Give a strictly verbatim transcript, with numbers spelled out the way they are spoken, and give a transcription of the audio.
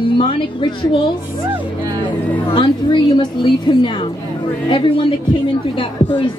Demonic rituals. On three, you must leave him now. Everyone that came in through that poison.